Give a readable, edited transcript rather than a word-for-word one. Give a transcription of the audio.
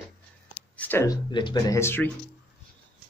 Still, a little bit of history.